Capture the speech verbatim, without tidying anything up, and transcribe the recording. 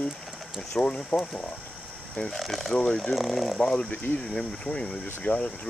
And throw it in the parking lot. And it's as though they didn't even bother to eat it in between. They just got it and threw